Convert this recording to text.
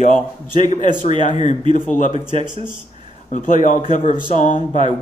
Y'all, Jacob Essery out here in beautiful Lubbock, Texas. I'm going to play y'all a cover of a song by